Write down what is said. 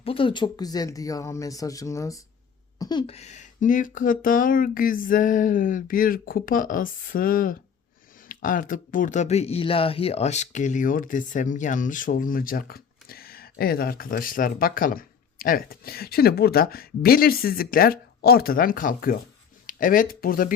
Bu da çok güzeldi ya mesajınız. Ne kadar güzel bir kupa ası. Artık burada bir ilahi aşk geliyor desem yanlış olmayacak. Evet arkadaşlar, bakalım. Evet. Şimdi burada belirsizlikler ortadan kalkıyor. Evet, burada bir